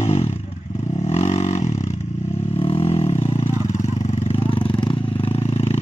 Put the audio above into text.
(no speech)